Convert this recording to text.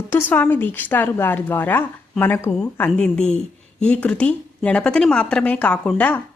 ముత్తుస్వామి దీక్షితారు గారి ద్వారా మనకు అందింది. ఈ కృతి గణపతిని మాత్రమే కాకుండా